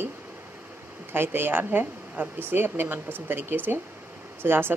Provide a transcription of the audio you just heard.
मिठाई तैयार है। अब इसे अपने मनपसंद तरीके से सजा सकते।